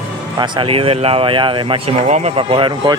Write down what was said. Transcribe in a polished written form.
Para salir del lado allá de Máximo Gómez, para coger un coche.